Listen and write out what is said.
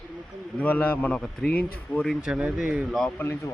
అందువల్ల మనం ఒక 3 ఇంచ్ 4 ఇంచ్ అనేది లోపల నుంచి.